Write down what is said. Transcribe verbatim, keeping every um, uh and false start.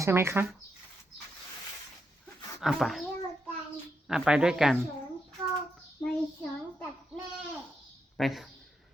ใช่ไหมคะ อ่ะไป อ่ะไปด้วยกัน สอนพ่อไม่สอนกับแม่ ไป